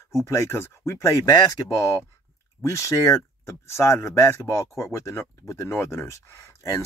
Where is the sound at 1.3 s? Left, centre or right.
Left.